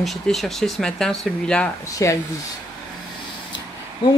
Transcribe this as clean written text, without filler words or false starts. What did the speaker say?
J'étais chercher ce matin celui-là chez Aldi. Bon,